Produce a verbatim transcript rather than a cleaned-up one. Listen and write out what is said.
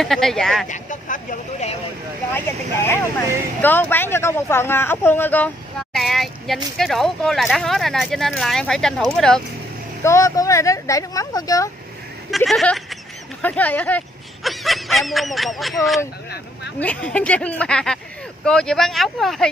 Dạ. Chẳng cất hết vô cái túi đeo đi. Rồi giờ tiền lẻ không à. Cô bán cho con một phần ốc hương thôi cô. Nè, nhìn cái rổ của cô là đã hết rồi nè, cho nên là em phải tranh thủ mới được. Cô cô này để nước mắm con chưa? Mọi người ơi, em mua một bọc ốc hương nhưng mà cô chỉ bán ốc thôi.